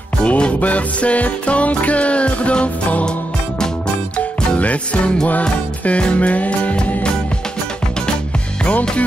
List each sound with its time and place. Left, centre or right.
0.2 s music: left
4.6 s music: left